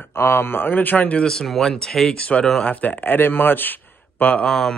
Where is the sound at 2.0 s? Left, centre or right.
Left.